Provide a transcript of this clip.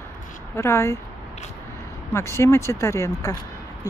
Рай Максима Титаренко.